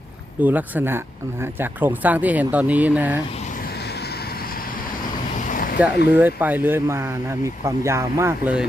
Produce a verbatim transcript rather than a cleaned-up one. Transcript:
ดูลักษณะนะฮะจากโครงสร้างที่เห็นตอนนี้นะฮะ จะเลื้อยไปเลื้อยมานะมีความยาวมากเลย